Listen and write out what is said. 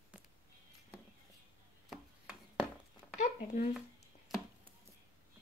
Ah, perdón.